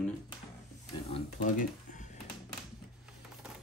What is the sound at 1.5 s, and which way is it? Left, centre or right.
Computer keyboard, left.